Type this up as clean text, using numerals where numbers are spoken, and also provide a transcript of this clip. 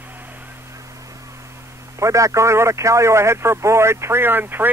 Play back on, Rotokallio ahead for Boyd, 3-on-3.